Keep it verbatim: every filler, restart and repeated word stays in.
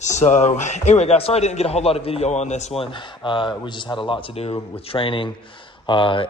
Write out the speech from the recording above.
So anyway, guys, sorry I didn't get a whole lot of video on this one. Uh, we just had a lot to do with training uh,